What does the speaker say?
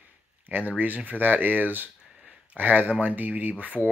And the reason for that is I had them on DVD before.